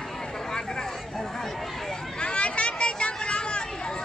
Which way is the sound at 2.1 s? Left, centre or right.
Left.